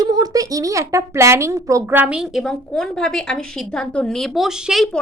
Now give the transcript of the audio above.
মুহূর্তে ইনি একটা প্ল্যানিং, প্রোগ্রামিং এবং কোনভাবে আমি সিদ্ধান্ত নেব সেই।